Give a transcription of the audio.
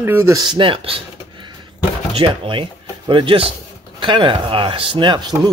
Undo the snaps gently, but it just kind of snaps loose.